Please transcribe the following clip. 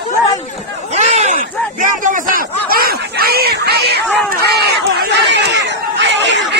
Biang tu masa.